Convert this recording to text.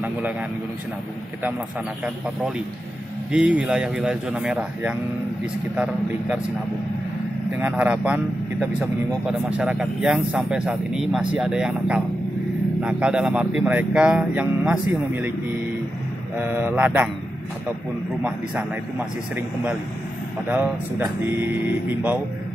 Penanggulangan Gunung Sinabung, kita melaksanakan patroli di wilayah-wilayah zona merah yang di sekitar lingkar Sinabung. Dengan harapan kita bisa mengimbau pada masyarakat yang sampai saat ini masih ada yang nakal. Nakal dalam arti mereka yang masih memiliki ladang ataupun rumah di sana itu masih sering kembali. Padahal sudah dihimbau.